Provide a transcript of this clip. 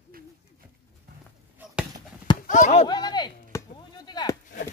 Out. Poin lagi. 7-3.